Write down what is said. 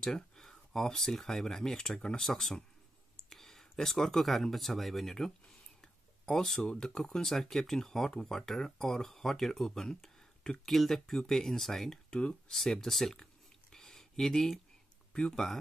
Of silk fibre हामी extract गर्न सक्छौँ। र यसको अर्को कारण पनि छ भाइ बहिनीहरू। Also, the cocoons are kept in hot water or hot air oven to kill the pupae inside to save the silk. यदि प्युपा।